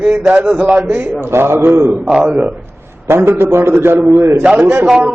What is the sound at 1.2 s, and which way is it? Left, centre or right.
Speech, right.